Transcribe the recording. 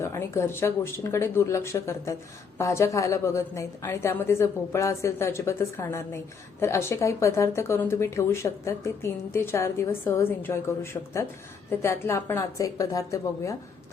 आणि घरच्या गोष्टींकडे दुर्लक्ष करतात, भाज्या खायला बघत नाहीत आणि त्यामध्ये जर भोपळा असेल तर अजिबातच खाणार नाही. तर असे काही पदार्थ करून तुम्ही ठेवू शकता, ते 3 ते 4 दिवस सहज एन्जॉय करू शकतात. तर त्यातला आपण आजचा एक पदार्थ बघूया.